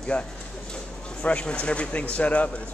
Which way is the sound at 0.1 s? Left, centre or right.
Left.